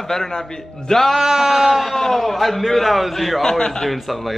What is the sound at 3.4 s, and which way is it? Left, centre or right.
Speech, centre.